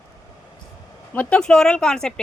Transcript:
మొత్తం floral concept.